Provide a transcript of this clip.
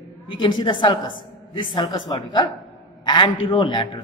You can see the sulcus. This sulcus what we call anterolateral.